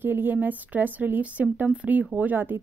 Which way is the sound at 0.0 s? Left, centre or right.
Right.